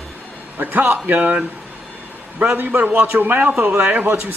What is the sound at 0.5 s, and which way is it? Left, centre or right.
Speech, right.